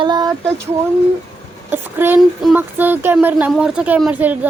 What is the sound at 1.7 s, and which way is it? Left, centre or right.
A woman's voice, centre.